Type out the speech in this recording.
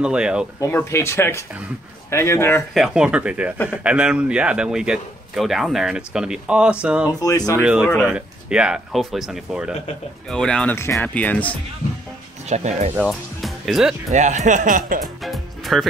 The layout. One more paycheck. Hang in there. Yeah, one more paycheck. And then, yeah, then we go down there and it's going to be awesome. Hopefully sunny Florida. Yeah, hopefully sunny Florida. Go down of Champions. Checkmate right though. Is it? Yeah. Perfect.